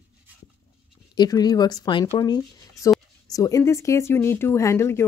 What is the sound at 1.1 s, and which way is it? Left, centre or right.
Speech, centre.